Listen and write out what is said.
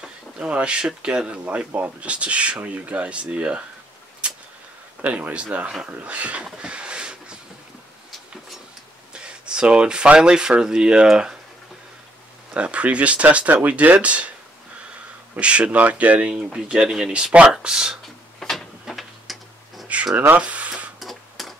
You know what, I should get a light bulb just to show you guys the, anyways, no, not really. So, and finally, for the that previous test that we did, we should not be getting any sparks. Sure enough.